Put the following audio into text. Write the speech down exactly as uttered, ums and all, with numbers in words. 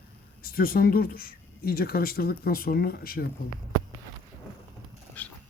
İstiyorsan durdur. İyice karıştırdıktan sonra şey yapalım.